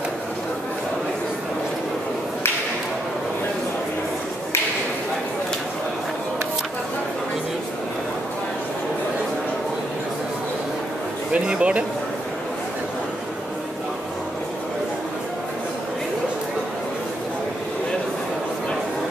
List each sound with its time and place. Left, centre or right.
11.3 s speech: centre